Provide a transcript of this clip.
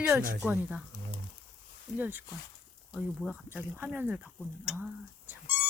일렬 직관이다. 일렬 직관. 아, 이거 뭐야, 갑자기 화면을 바꾸는. 아, 참.